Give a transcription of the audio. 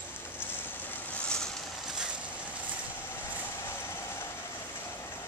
(no speech)